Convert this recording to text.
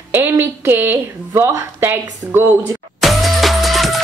MQ Vortex Gold.